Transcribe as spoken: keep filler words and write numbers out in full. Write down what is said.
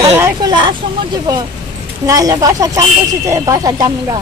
আশ্রম দিব, নাইলে বাসা চাম বসেছে, বাসা জামগা।